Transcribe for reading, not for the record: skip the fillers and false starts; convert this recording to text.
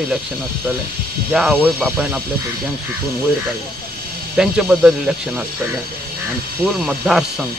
Election आसतलें. ज्या आवय बापायन आपल्या भुरग्यांक शिकून वयर काडले तेंचे बद्दल इलेक्शन आसतलें आनी फूल मतदारसंघ.